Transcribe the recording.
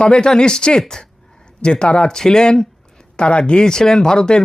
তবে এটা নিশ্চিত যে তারা ছিলেন, তারা গিয়েছিলেন ভারতের।